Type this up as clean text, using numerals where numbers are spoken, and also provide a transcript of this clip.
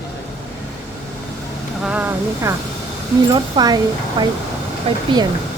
นี่ค่ะ มีรถไฟไปเปลี่ยน